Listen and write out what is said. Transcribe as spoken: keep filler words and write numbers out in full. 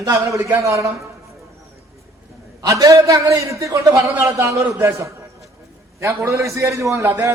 എന്താ അങ്ങനെ വിളിക്കാൻ കാരണം? അദ്ദേഹത്തെ അങ്ങനെ ഇരുത്തിക്കൊണ്ട് ഭരണം നടത്താനുള്ള ഒരു ഉദ്ദേശം. ഞാൻ കൂടുതൽ വിശദീകരിച്ചു പോകുന്നില്ല. അദ്ദേഹം.